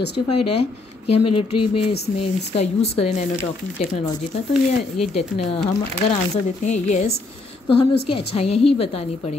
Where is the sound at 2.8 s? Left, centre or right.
Left.